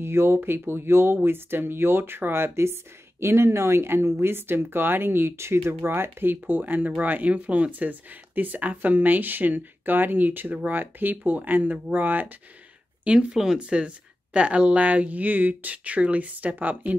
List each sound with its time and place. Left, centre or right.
0.0 s speech: right
13.0 s speech: right
13.6 s speech: right